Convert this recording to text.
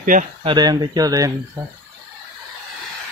Ya, ada yang kecil, ada yang besar.